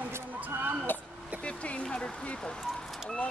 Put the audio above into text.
During the time was 1,500 people. A lot.